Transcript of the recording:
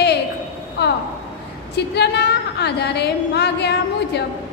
1 અ ચિત્રના આધારે માગ્યા મુજબ.